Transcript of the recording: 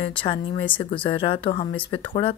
छाननी में से गुजर रहा, तो हम इस पर थोड़ा।